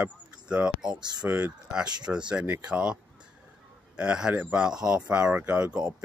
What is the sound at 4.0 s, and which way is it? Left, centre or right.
Speech, centre.